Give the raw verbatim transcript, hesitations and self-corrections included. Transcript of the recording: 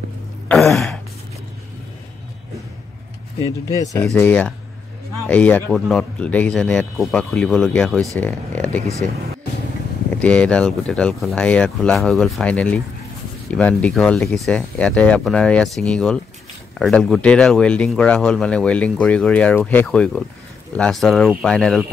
এইটোতে। দেখিছে, এয়া এইয়া ক'ত নট দেখিছেনে? ইয়াত ক'ৰ পৰা খুলিবলগীয়া হৈছে, এয়া দেখিছে। এতিয়া এইডাল গোটেইডাল খোলা, এয়া খোলা হৈ গ'ল ফাইনেলি। ইমান দীঘল দেখিছে, ইয়াতে আপোনাৰ এয়া ছিঙি গ'ল আৰু এডাল গোটেইডাল ৱেল্ডিং কৰা হ'ল, মানে ৱেল্ডিং কৰি কৰি আৰু শেষ হৈ গ'ল লাষ্টত আৰু উপায় নাই এডাল।